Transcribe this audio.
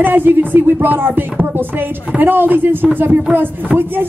And as you can see, we brought our big purple stage and all these instruments up here for us. But as